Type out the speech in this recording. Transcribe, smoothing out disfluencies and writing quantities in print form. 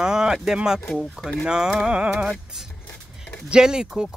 Them a coconut. Jelly coconut.